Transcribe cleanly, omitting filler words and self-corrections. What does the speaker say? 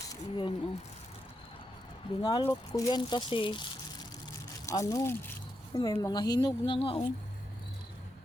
Yan oh. Binalot ko yan kasi ano, may mga hinog na nga oh.